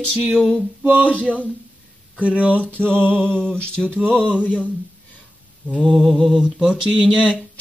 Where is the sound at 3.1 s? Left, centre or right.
Left.